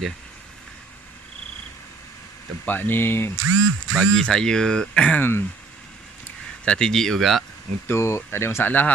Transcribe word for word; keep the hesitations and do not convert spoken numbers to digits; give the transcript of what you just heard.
Dia. Tempat ni bagi saya strategik juga untuk tak ada masalah.